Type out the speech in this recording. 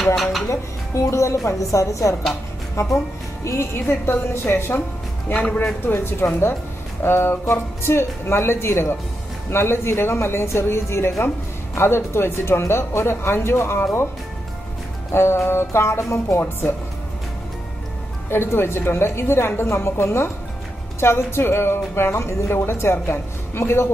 വേണമെങ്കിൽ കൂടുതൽ പഞ്ചസാര ചേർക്കാം. അപ്പം ഇതിട്ടതിന് ശേഷം ഞാനിവിടെ എടുത്തു വെച്ചിട്ടുണ്ട് കുറച്ച് നല്ല ജീരകം അല്ലെങ്കിൽ ചെറിയ ജീരകം അതെടുത്ത് വെച്ചിട്ടുണ്ട്. ഒരു 5 or 6 cardamom pods എടുത്തു വെച്ചിട്ടുണ്ട്. ഇത് രണ്ടും നമുക്കൊന്ന് ചതച്ച് വേണം ഇതിന്റെ കൂടെ ചേർക്കാൻ. നമുക്കിത്.